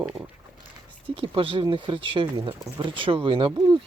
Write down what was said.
Стільки поживних речовин, а будуть.